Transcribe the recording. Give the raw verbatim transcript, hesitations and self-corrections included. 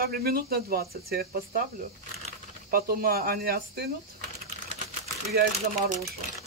Минут на двадцать я их поставлю. Потом они остынут, и я их заморожу.